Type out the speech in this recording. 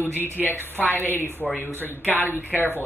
GTX 580 for you, so you gotta be careful.